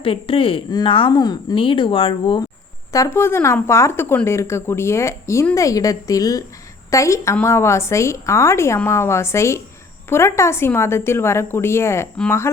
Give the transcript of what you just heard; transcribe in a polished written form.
பெற்று நாமும் நீடு வாழ்வோம். தற்போது நாம் பார்த்து கொண்டிருக்கக்கூடிய இந்த இடத்தில் தை அமாவாசை, ஆடி அமாவாசை, புரட்டாசி மாதத்தில் வரக்கூடிய.